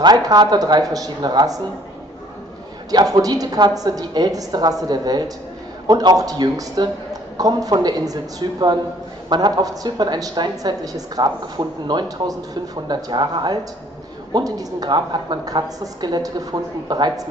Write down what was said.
Drei Kater, drei verschiedene Rassen. Die Aphrodite-Katze, die älteste Rasse der Welt und auch die jüngste, kommt von der Insel Zypern. Man hat auf Zypern ein steinzeitliches Grab gefunden, 9500 Jahre alt. Und in diesem Grab hat man Katzenskelette gefunden, bereits.